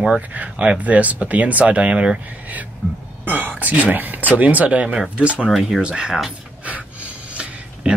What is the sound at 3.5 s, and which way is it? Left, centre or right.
Speech, right.